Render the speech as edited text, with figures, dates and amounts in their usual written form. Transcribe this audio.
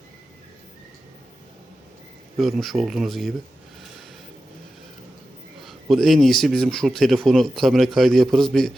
Görmüş olduğunuz gibi. Bu en iyisi bizim şu telefonu kamera kaydı yaparız. Bir.